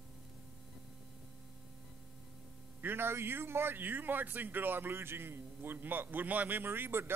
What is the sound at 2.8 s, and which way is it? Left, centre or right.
A man's voice, right.